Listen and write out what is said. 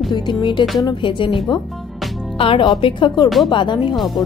2-3 মিনিটের জন্য ভেজে নিব আর অপেক্ষা করব বাদামি হওয়া।